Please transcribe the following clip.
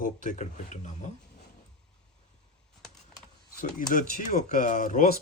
హోప్తో ఇక్కడ పెట్టున్నాము. సో ఇది వచ్చి ఒక రోజ్.